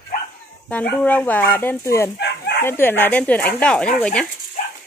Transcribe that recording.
Đàn đu rông và đen tuyền. Đen tuyền là đen tuyền ánh đỏ nha mọi người nhé.